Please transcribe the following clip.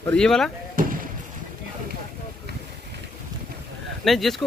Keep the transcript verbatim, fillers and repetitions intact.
और ये वाला नहीं, जिसको।